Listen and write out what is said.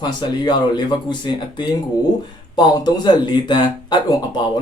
74ကတော့ Leverkusen အသင်းကိုပေါင်34တန်း add on အပါပေါ့။